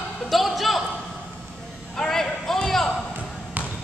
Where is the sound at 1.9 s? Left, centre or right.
Centre.